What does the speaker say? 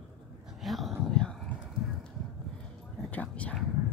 特别好，特别好，这照一下。